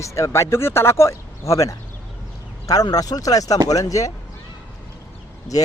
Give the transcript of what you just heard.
বাধ্যকৃত তালাকও হবে না। কারণ রাসূল সাল্লাল্লাহু আলাইহি ওয়াসাল্লাম বলেন যে